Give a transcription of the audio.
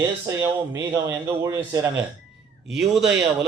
ஏசாயாவும் மீகாவும் எங்க ஊழியம் செய்கிறாங்க? யூதேயாவில்.